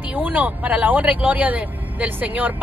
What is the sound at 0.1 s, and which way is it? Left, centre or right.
Speech, right.